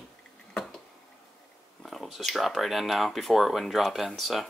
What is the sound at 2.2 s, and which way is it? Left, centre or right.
Speech, centre.